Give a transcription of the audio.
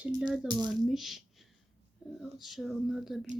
Şeyler de varmış. Arkadaşlar onlar da.